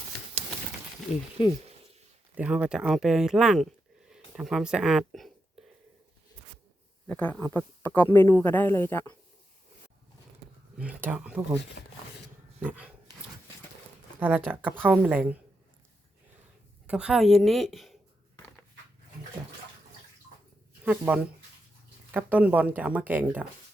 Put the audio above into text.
เดี๋ยวเราก็จะเอาไปล้าง ทำความสะอาด แล้วก็เอาไปประกอบเมนูก็ได้เลยเจ้า เจ้าทุกคน เนี่ย ถ้าเราจะกับข้าวแมลง กับข้าวเย็นนี้ เจ้า ฮากบอนกับต้นบอนจะเอามาแก๋งเจ้า